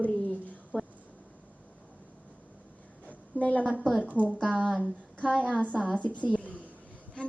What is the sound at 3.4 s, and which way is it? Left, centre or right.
Speech, left.